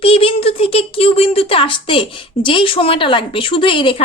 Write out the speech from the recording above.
P বিন্দু থেকে Q বিন্দুতে আসতে যেই সময়টা লাগবে শুধু এই রেখা।